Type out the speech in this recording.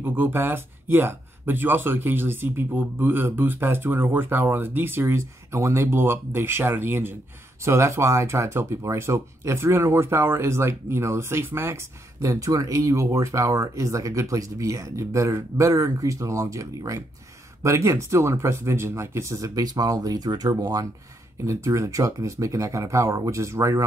Go past? Yeah, but you also occasionally see people boost past 200 horsepower on the D series, and when they blow up, they shatter the engine. So that's why I try to tell people, right? So if 300 horsepower is like, you know, safe max, then 280 horsepower is like a good place to be at. You better increase the longevity, right? But again, still an impressive engine. Like, it's just a base model that he threw a turbo on and then threw in the truck, and it's making that kind of power, which is right around